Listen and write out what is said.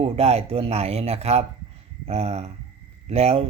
ได้ตัวไหนนะครับ แล้ว